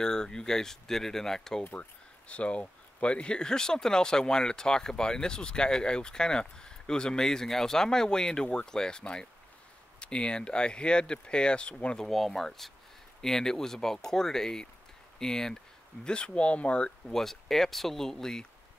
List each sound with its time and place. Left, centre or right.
0.0 s speech: centre
1.8 s speech: left
12.1 s speech: centre; by 16.9 s left
17.1 s speech: centre